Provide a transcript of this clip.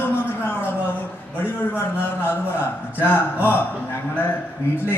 വന്നിട്ടാണോ ബാബു വഴി വഴിപാട് നേർന്ന അത് പറ. അച്ഛാ, ഓ. ഞങ്ങളെ വീട്ടിലെ.